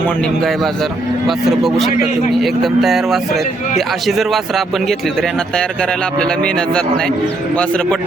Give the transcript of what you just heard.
मोडनिंब गाय बाजार. वासरं बघू शकता तुम्ही, एकदम तयार वासरं आहेत. ही अशी जर वासरं आपण घेतली तर यांना तयार करायला आपल्याला मेहनत जात नाही. वासरं पट.